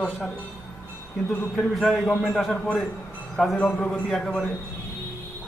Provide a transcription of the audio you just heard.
সালে। কিন্তু দুঃখের বিষয়, এই গভর্নমেন্ট আসার পরে কাজের অগ্রগতি একেবারে।